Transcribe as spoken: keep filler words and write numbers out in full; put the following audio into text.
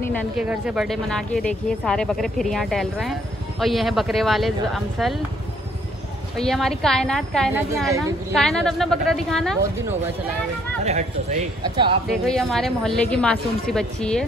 नंद के घर से बर्थडे मना के देखिए सारे बकरे फिर यहाँ टहल रहे हैं। और ये है बकरे वाले अमसल। और ये हमारी कायनात, कायनात यहाँ आना, कायनात अपना बकरा दिखाना। बहुत दिन हो गए चलाए हुए। अरे हट तो सही। अच्छा आप देखो ये हमारे मोहल्ले की मासूम सी बच्ची है।